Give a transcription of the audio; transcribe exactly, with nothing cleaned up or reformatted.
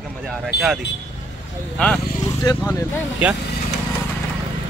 मजा आ रहा है क्या आदि? हाँ क्या?